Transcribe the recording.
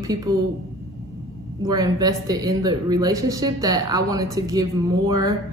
People were invested in the relationship that I wanted to give more.